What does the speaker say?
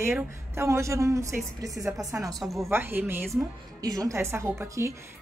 Então, hoje eu não sei se precisa passar não, só vou varrer mesmo e juntar essa roupa aqui.